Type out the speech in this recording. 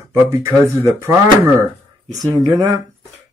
But because of the primer, you see what I'm getting at?